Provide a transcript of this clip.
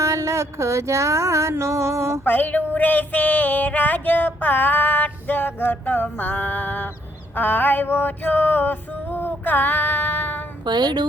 ખજાનો. પડ્યું રહેશે રાજપાટ જગતમાં, આવ્યો છો શું કામ? પડ્યું.